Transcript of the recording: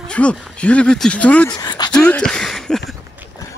شو يا بنتي شترد شترد.